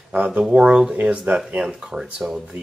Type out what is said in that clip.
The world is that end card, so the